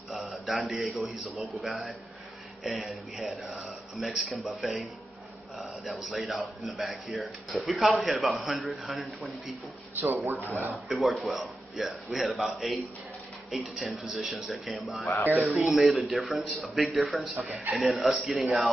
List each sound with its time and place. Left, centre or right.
0.5 s a man's voice: centre
10.0 s speech: right
10.9 s a man's voice: centre